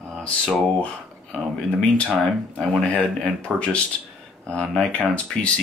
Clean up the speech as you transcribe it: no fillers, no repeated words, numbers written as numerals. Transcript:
In the meantime, I went ahead and purchased Nikon's PC.